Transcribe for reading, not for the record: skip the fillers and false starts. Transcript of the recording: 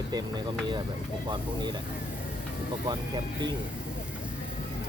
เต็มเลยก็มีแบบอุปกรณ์พวกนี้แหละ อุปกรณ์แคมปิ้ง